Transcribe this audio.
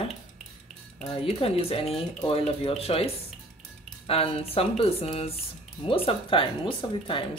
You can use any oil of your choice, and some persons, most of the time,